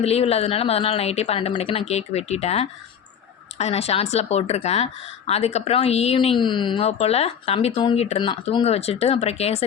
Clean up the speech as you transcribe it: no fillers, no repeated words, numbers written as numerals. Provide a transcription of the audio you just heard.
Leave இல்லாததுனால மொதல் நாள் நைட்டே 12 மணிக்கு நான் கேக் வெட்டிட்டேன். அது நான் ஷார்ட்ஸில் போட்டிருக்கேன். அதுக்கப்புறம் ஈவினிங் போல் தம்பி தூங்கிட்டு இருந்தான். தூங்க வச்சுட்டு அப்புறம் கேசரி.